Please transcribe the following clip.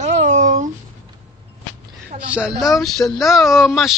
Shalom. Shalom, shalom.